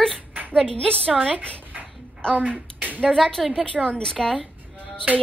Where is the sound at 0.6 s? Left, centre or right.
Left.